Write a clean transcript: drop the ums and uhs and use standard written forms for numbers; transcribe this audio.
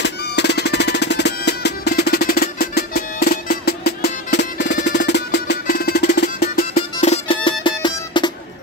(no speech)